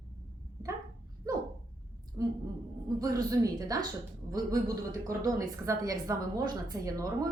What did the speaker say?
Так? Ну, ви розумієте, да, що вибудувати кордони і сказати, як з вами можна, це є нормою.